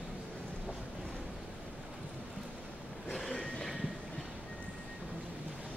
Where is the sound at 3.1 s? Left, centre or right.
Centre.